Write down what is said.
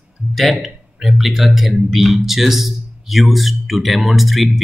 That replica can be just used to demonstrate